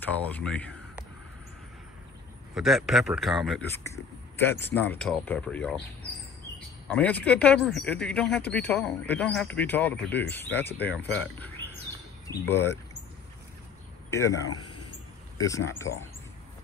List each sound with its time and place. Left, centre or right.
0.1 s speech: centre
2.5 s speech: centre
4.7 s speech: centre
14.1 s speech: centre
14.5 s a sound: left
15.3 s speech: centre